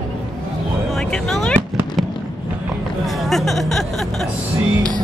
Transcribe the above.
You like it, Miller?